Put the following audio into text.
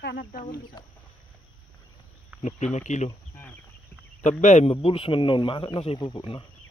65 kilo. Tabe, mabulus ma annon, masak na sai pupukna.